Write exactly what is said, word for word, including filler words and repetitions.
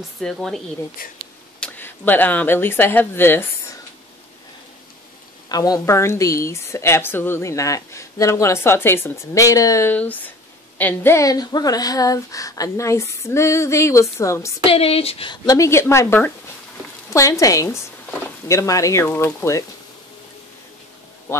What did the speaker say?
Still gonna eat it. But um, at least I have this. I won't burn these. Absolutely not. Then I'm gonna saute some tomatoes. And then we're gonna have a nice smoothie with some spinach. Let me get my burnt plantains. Get them out of here real quick. While